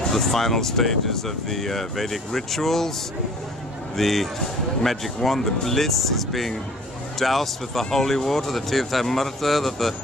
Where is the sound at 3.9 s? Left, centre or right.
Centre.